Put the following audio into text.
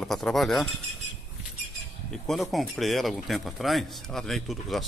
Para trabalhar. E quando eu comprei ela algum tempo atrás, ela veio tudo com os